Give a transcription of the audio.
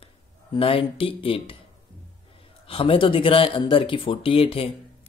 98। हमें तो दिख रहा है अंदर की 48 है।